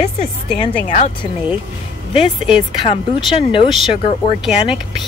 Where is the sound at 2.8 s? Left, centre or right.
Centre.